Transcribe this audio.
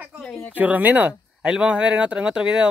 Churrosminos, ahí lo vamos a ver en otro video.